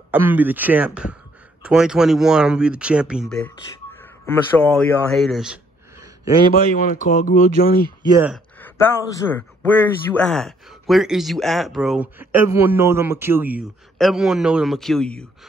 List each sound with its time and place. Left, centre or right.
0.1 s a man's voice: centre
6.5 s speech: left
8.0 s speech: centre
8.5 s a man's voice: centre